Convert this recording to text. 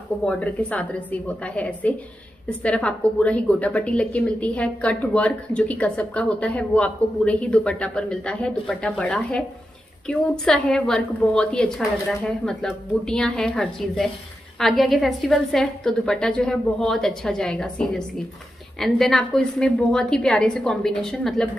आपको बॉर्डर के साथ रिसीव होता है ऐसे। इस तरफ आपको पूरा ही गोटा पट्टी लग के मिलती है। कट वर्क जो कि कसब का होता है वो आपको पूरे ही दुपट्टा पर मिलता है। दुपट्टा बड़ा है, क्यूट सा है, वर्क बहुत ही अच्छा लग रहा है, मतलब बूटियां है, हर चीज है। आगे आगे फेस्टिवल्स है तो दुपट्टा जो है बहुत अच्छा जाएगा seriously. And then आपको इसमें बहुत ही प्यारे से कॉम्बिनेशन, मतलब।